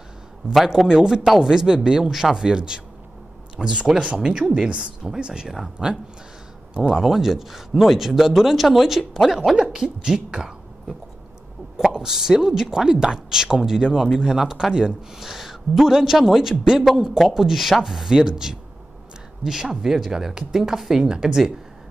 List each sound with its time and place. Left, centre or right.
0.7 s speech: centre
9.6 s speech: centre
11.7 s speech: centre